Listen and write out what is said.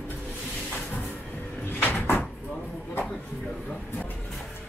Buranın motoru da güzel geldi lan.